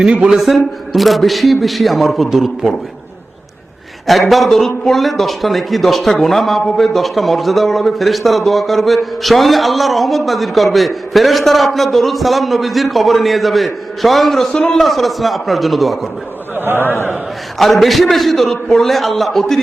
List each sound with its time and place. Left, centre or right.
0.0 s a man's voice: centre
0.3 s speech: centre
4.0 s speech: centre
14.5 s a man's voice: centre
14.8 s speech: centre
16.7 s a man's voice: left
17.6 s speech: centre